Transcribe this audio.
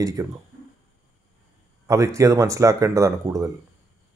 ഇരിക്കുന്നു. ആ വ്യക്തി അത് മനസ്സിലാക്കേണ്ടതാണ് കൂടുതൽ.